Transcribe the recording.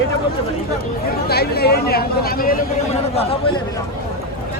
এটা বলতে পারি, কিন্তু তাই বলে এই না আমি এই লোকের কথা বলে দিলাম।